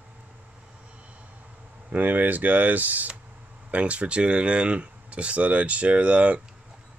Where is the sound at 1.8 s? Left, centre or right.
Right.